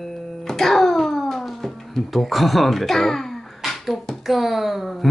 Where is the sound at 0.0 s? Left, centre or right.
Centre.